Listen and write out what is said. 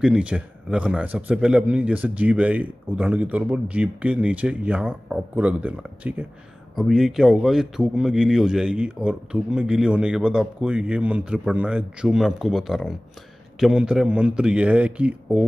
के नीचे रखना है। सबसे पहले अपनी जैसे जीभ है, उदाहरण के तौर पर जीभ के नीचे यहाँ आपको रख देना है, ठीक है। अब ये क्या होगा, ये थूक में गीली हो जाएगी और थूक में गीली होने के बाद आपको ये मंत्र पढ़ना है जो मैं आपको बता रहा हूँ। क्या मंत्र है? मंत्र यह है कि।